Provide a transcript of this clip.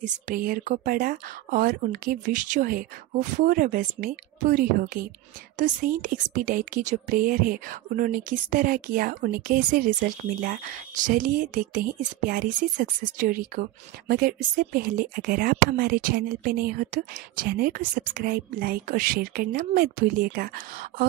इस प्रेयर को पढ़ा और उनकी विश जो है वो 4 आवर्स में पूरी हो गई। तो सेंट एक्सपीडाइट की जो प्रेयर है उन्होंने किस तरह किया, उन्हें कैसे रिजल्ट मिला, चलिए देखते हैं इस प्यारी सी सक्सेस स्टोरी को। मगर उससे पहले अगर आप हमारे चैनल पे नए हो तो चैनल को सब्सक्राइब, लाइक और शेयर करना मत भूलिएगा। और